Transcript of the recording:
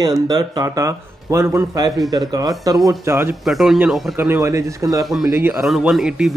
अंदर टाटा 1.5 लीटर का turbo charge petrol engine offer करने वाले हैं, जिसके अंदर आपको मिलेगी अराउंड 180